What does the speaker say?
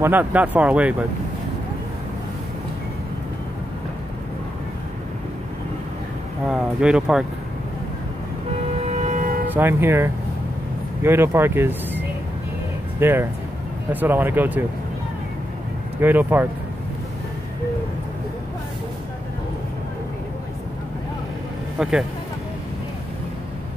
Well, not far away, but Yoido Park. So I'm here. Yoido Park is there. That's what I want to go to. Yoido Park. Okay.